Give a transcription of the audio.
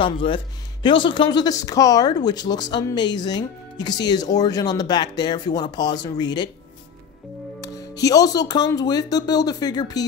Comes with. He also comes with this card, which looks amazing. You can see his origin on the back there if you want to pause and read it. He also comes with the Build-A-Figure.